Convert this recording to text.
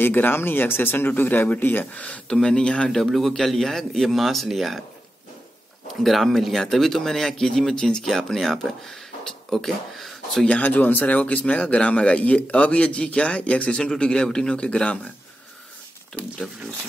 ये ग्राम नहीं है, acceleration due to gravity है। तो मैंने यहाँ W को क्या लिया है, ये मास लिया है, ग्राम में लिया है, तभी तो मैंने यहाँ केजी में चेंज किया अपने आप है। ओके, सो यहाँ जो आंसर है वो किस में आएगा, ग्राम आएगा। ये अब ये जी क्या है, ये acceleration due to gravity नहीं होकर ग्राम है। तो W।